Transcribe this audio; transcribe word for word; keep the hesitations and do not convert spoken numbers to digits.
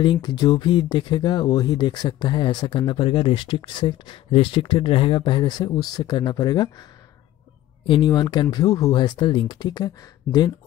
Link जो भी देखेगा वो ही देख सकता है, ऐसा करना पड़ेगा। रेस्ट्रिक्ट से रेस्ट्रिक्टेड रहेगा पहले से, उससे करना पड़ेगा। Anyone can view who has the link, ठीक है। Then.